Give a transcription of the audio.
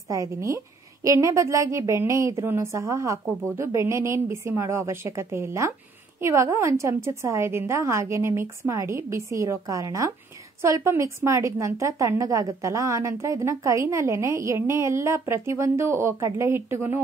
ಇದ್ದೀನಿ. ಎಣ್ಣೆ ಬದಲಾಗಿ ಬೆಣ್ಣೆ ಇದ್ರೂ ಸಹ ಹಾಕೋಬಹುದು, ಬೆಣ್ಣೆನೇನು ಬಿಸಿ ಮಾಡೋ ಅವಶ್ಯಕತೆ ಇಲ್ಲ. ಇವಾಗ ಒಂದು ಚಮಚದ ಸಹಾಯದಿಂದ ಹಾಗೇನೆ ಮಿಕ್ಸ್ ಮಾಡಿ, ಬಿಸಿ ಇರೋ ಕಾರಣ ಸ್ವಲ್ಪ ಮಿಕ್ಸ್ ಮಾಡಿದ ನಂತರ ತಣ್ಣಗಾಗುತ್ತಲ್ಲ, ಆ ನಂತರ ಇದನ್ನ ಕೈನಲ್ಲೇನೆ ಎಣ್ಣೆ ಎಲ್ಲ ಪ್ರತಿಯೊಂದು ಕಡಲೆ ಹಿಟ್ಟಿಗೂ.